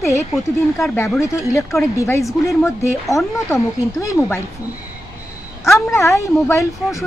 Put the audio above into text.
প্রতিদিনকার ব্যবহৃত ইলেকট্রনিক ডিভাইসগুলির মধ্যে অন্যতম কিন্তু এই মোবাইল ফোন। আমরা এই মোবাইল ফোন।